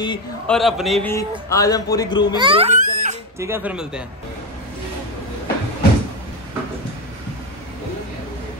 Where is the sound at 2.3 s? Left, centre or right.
Right.